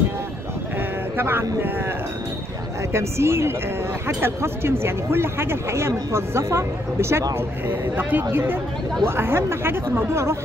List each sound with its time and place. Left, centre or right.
1.1 s speech: right
2.9 s speech: right